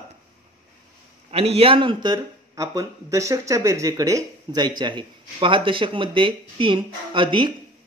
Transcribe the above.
आणि यानंतर आपण दशकच्या बेरजेकडे जायचे आहे. पहा, दशकमध्ये 3 अधिक.